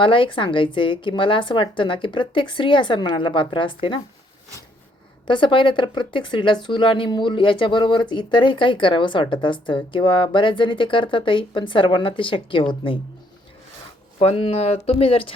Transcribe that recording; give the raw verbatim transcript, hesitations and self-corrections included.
मला एक सांगायचं आहे की मला असं वाटतं ना की प्रत्येक स्त्री हा सन्मानाला पात्र असते ना. तसं पाहिलं तर प्रत्येक स्त्रीला चूल आणि मूल याच्याबरोबरच इतरही काही करावंसं वाटत असतं किंवा बऱ्याच जणी ते करतातही, पण सर्वांना ते शक्य होत नाही. पण तुम्ही जर.